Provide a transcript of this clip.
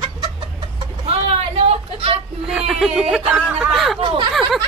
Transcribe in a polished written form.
Oh, look at me! Kanina pa ako.